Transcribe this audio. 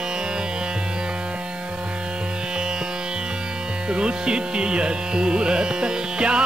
ऋषि तिय तुरत क्या।